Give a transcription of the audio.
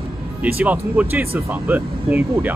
也希望通过这次访问巩固两。